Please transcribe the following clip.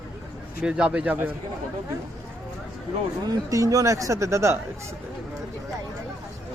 যাবে যাবে। তিনজন একসাথে দাদা, একসাথে।